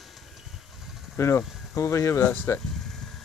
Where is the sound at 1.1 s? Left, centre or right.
Left.